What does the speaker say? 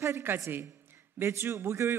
18일까지 매주 목요일.